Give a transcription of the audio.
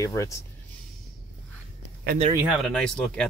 Favorites. And there you have it, a nice look at